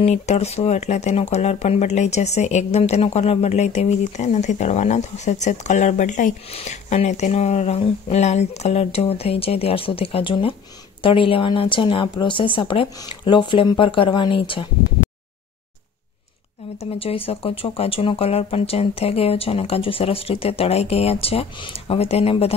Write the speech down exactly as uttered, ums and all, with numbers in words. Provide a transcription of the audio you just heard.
Minute તળશું એટલે તેનો colour પણ બદલાઈ જશે. એકદમ તેનો કલર બદલાય તેવી રીતે નથી તળવાના, સહેજ સહેજ કલર બદલાય અને તેનો રંગ લાલ કલર જેવો થઈ જાય ત્યાર સુધી કાજુને તળી લેવાના છે. અને આ પ્રોસેસ આપણે લો ફ્લેમ પર કરવાની છે. હવે તમે જોઈ શકો છો, કાજુનો કલર પણ ચેન્જ થઈ ગયો છે અને કાજુ સરસ રીતે તળાઈ ગયા છે. હવે તેને બધા